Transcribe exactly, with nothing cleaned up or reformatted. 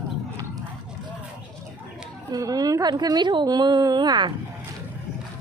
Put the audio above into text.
อืมเพิ่นคือมีถุงมือค่ะ